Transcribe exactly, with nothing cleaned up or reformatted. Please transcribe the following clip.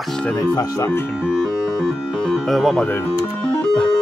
Fast, isn't it? Fast action. Uh, what am I doing?